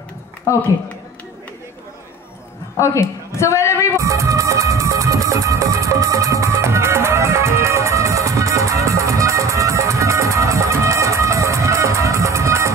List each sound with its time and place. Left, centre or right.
0.5 s speech: left
2.8 s a man's voice: left
3.9 s music: right